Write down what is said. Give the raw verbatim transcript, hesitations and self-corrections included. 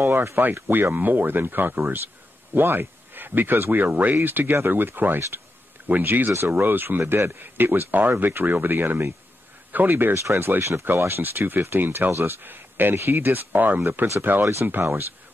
All our fight, we are more than conquerors. Why? Because we are raised together with Christ. When Jesus arose from the dead, it was our victory over the enemy. Conybeare's translation of Colossians two fifteen tells us, "And he disarmed the principalities and powers.